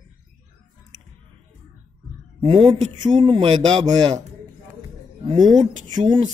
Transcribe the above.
मोट चून मैदा भया, मोट चून।